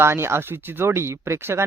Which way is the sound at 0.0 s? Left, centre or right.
Right.